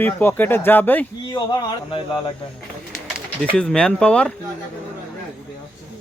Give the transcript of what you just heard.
পকেটে যাবে। This is man power.